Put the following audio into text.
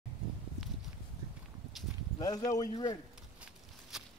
Let us know when you're ready.